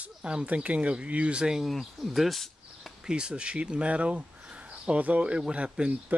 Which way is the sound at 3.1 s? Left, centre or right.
Centre.